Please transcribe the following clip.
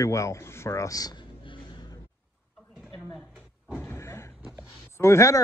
Well for us. Okay, in a minute. Okay. So we've had our